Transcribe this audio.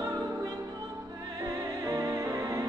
Window pane.